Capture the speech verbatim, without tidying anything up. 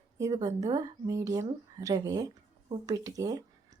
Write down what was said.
ಇದು ಬಂದು ಮೀಡಿಯಮ್ ರವೆ ಉಪ್ಪಿಟ್ಟಿಗೆ.